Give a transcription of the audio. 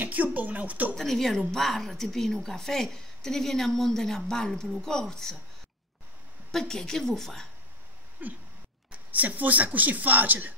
È cchiù buono autore. Te ne vieni al bar, ti pigli un caffè, te ne vieni a monte a ballo per lo corso. Perché? Che vuoi fare? Se fosse così facile.